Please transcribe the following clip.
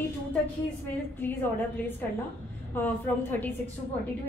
2 तक ही इसमें please order place करना, फ्रॉम 36 to 42।